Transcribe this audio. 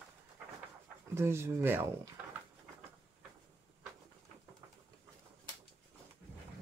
Dus wel.